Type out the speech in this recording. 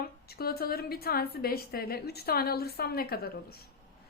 Çikolataların bir tanesi 5 TL. 3 tane alırsam ne kadar olur?